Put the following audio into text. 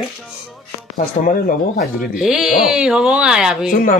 Customer lobo pass guri di. Ei, hobong ai abi. Sun na.